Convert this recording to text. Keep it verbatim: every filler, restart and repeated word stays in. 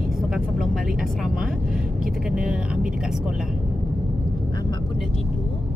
So kan sebelum balik asrama, kita kena ambil dekat sekolah. Ahmad pun dah tidur.